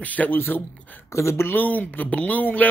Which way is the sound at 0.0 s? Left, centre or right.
Left.